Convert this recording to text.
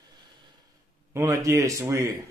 Ну, надеюсь, вы